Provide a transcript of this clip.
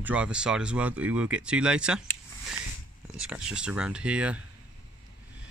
Driver's side as well that we will get to later. And the scratch just around here.